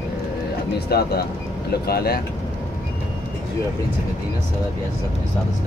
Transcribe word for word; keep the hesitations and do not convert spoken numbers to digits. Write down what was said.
Administrata lokale, zyra Princi Medinës edhe pjesës administratës.